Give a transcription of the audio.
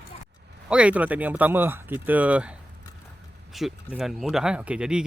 Okey, itulah teknik yang pertama. Kita shoot dengan mudah eh. Okey, jadi.